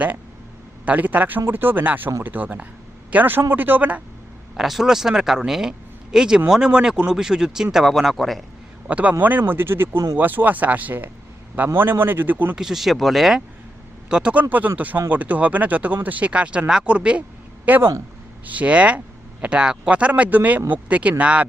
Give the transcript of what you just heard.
তাহলে কি তালাক সংগঠিত হবে? না, সংগঠিত হবে না। কেন সংগঠিত হবে না? রাসূলুল্লাহ ইসলামের কারণে। এই যে মনে মনে কোনো বিষয় যদি চিন্তা ভাবনা করে, অথবা মনের মধ্যে যদি কোনো ওয়াসওয়াসা আসে, বা মনে মনে যদি কোনো কিছু সে বলে, ততক্ষণ পর্যন্ত সংগঠিত হবে না যতক্ষণ পর্যন্ত সে কাজটা না করবে এবং সে এটা কথার মাধ্যমে মুখ থেকে না।